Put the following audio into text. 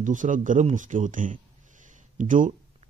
दूसरा गर्म नुस्खे होते हैं जो।